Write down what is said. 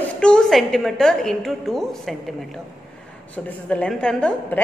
2 centimeter into 2 centimeter. So this is the length and the breadth.